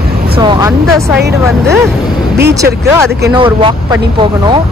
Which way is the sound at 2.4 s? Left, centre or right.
Centre.